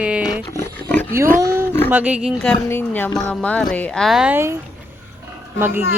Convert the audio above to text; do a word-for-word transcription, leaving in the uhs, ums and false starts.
Yung magiging karne niya, mga mare, ay magiging